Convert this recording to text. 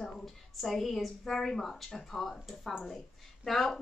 Old, so he is very much a part of the family. Now,